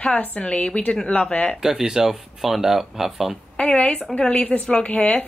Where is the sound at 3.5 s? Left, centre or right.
Left.